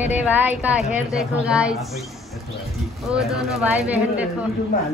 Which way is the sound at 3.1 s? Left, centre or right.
Centre.